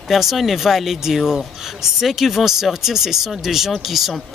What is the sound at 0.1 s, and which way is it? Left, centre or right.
Speech, centre.